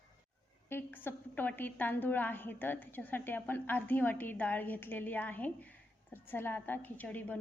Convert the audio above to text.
एक सपट वाटी तांदूळ आहे, तर त्याच्यासाठी आपण अर्धी वाटी डाळ घेतलेली आहे. तर चला आता खिचडी बनवू.